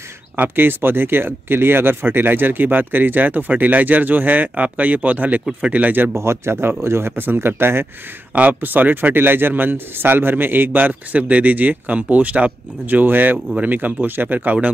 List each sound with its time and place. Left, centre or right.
0.4 s speech: right
6.1 s speech: right
13.0 s speech: right